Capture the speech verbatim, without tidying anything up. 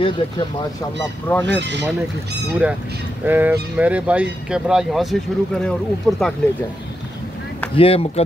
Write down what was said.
ये देखिए माशाल्लाह पुराने ज़माने की खजूर है। ए, मेरे भाई कैमरा यहाँ से शुरू करें और ऊपर तक ले जाएं। ये।